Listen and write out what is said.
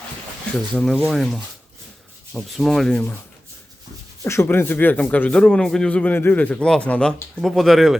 Зараз замиваємо, обсмалюємо. Так що, в принципі, як там кажуть, дарованому коню в зуби не дивляться, класно, да? Бо подарили.